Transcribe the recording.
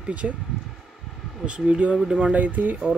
पीछे, उस वीडियो में भी डिमांड आई थी। और।